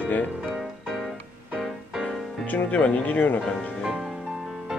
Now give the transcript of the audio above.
で、こっちの手は握るような感じで。